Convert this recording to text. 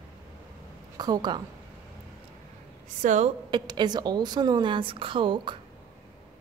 Coca. So it is also known as coke.